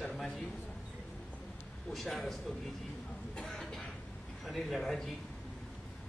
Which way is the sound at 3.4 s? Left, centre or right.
Centre.